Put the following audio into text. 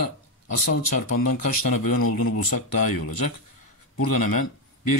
Asal çarpandan kaç tane bölen olduğunu bulsak daha iyi olacak. Buradan hemen 1